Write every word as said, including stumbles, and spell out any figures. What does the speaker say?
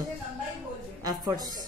Efforts.